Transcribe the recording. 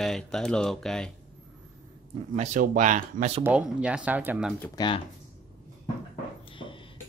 Tới lui ok. Máy số 3, máy số 4 giá 650k.